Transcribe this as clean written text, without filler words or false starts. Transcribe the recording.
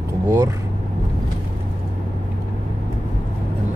قبور.